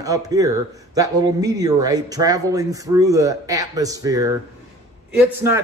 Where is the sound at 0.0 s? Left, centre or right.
Centre.